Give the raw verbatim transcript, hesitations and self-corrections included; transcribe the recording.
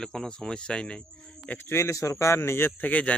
কোনো সমস্যাই নেই। অ্যাকচুয়ালি সরকার নিজের থেকে।